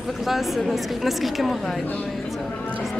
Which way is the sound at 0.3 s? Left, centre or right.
Centre.